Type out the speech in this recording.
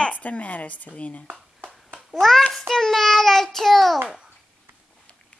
What's the matter, Stelina? What's the matter too?